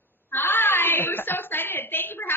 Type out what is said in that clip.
Hi, we're so excited. Thank you for having